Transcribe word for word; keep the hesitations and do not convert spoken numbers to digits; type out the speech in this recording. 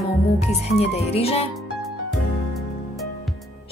Múky z hnedej ryže.